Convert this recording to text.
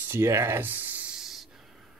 Yes.